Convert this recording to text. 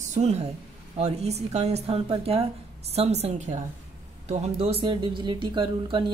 0 है और इस इकाई स्थान पर क्या है, सम संख्या है। तो हम 2 से डिविजिबिलिटी का रूल का नियम।